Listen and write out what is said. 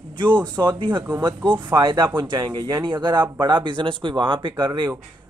जो सऊदी हुकूमत को फ़ायदा पहुंचाएंगे। यानी अगर आप बड़ा बिज़नेस कोई वहाँ पे कर रहे हो।